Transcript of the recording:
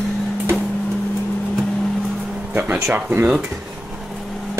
Got my chocolate milk.